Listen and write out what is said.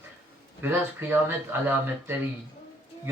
Biraz kıyamet alametleri.